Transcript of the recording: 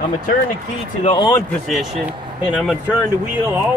I'm gonna turn the key to the on position, and I'm gonna turn the wheel all